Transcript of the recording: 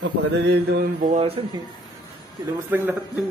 Napakadali naman bawasan eh. Ilabas lang lahat ng